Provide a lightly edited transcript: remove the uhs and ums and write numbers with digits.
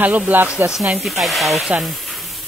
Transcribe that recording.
Hollow blocks, that's 95,000.